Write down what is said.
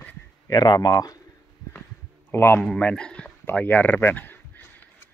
Erämaa lammen tai järven.